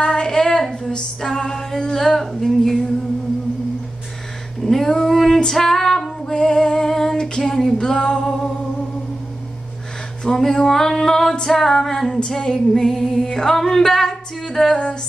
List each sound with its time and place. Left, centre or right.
0.0 s female singing: left; by 2.9 s centre
4.6 s a sound: centre
5.0 s music: centre
5.4 s female singing: centre
6.3 s female singing: left
7.2 s a sound: centre
7.7 s music: left
10.2 s female singing: centre
12.4 s music: left
13.1 s female singing: centre
14.7 s music: left